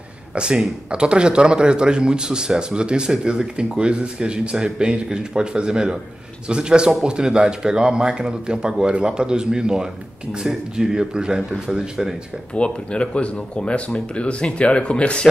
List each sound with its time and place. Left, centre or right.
0.3 s a man's voice: centre
12.5 s speech: left